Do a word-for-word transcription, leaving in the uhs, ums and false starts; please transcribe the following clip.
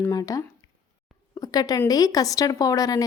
అనమాట. ఒకటండి, custard powder అనేది.